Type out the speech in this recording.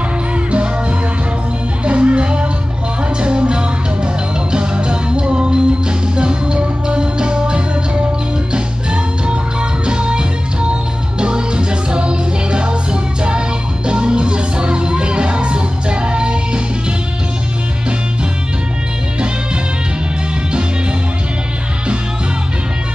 ลอยกระทงกันแล้วขอเชิญน้องแก้วเรามารำวง รำวงวันลอยกระทง รำวงวันลอยกระทง บุญจะส่งให้เราสุขใจบุญจะส่งให้เราสุขใจ